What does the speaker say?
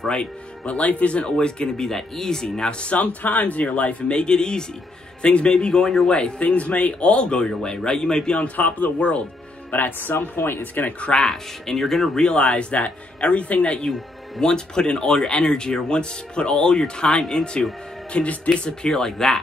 Right? But life isn't always going to be that easy. Now, sometimes in your life, it may get easy. Things may be going your way. Things may all go your way, right? You might be on top of the world, but at some point, it's going to crash, and you're going to realize that everything that you once put in all your energy or once put all your time into can just disappear like that.